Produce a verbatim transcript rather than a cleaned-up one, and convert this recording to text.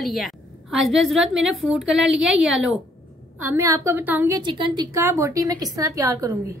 लिया है। हस्बे ज़रूरत मैंने फूड कलर लिया है येलो। अब मैं आपको बताऊंगी चिकन टिक्का बोटी मैं किस तरह तैयार करूंगी।